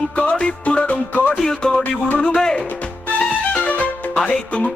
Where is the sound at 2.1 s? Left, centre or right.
Centre.